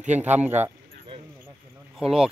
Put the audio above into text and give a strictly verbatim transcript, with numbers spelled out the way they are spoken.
เที่ยงธรรมกะ โคโลก